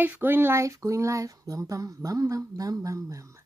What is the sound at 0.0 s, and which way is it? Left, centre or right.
A woman's voice, right.